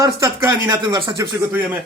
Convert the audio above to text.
Warsztat, kochani, na tym warsztacie przygotujemy.